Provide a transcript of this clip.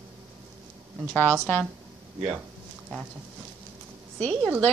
In Charlestown? Yeah. Gotcha. See, you're learning.